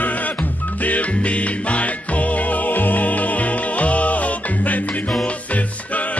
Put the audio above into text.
Give me my coal. Let me go, sister.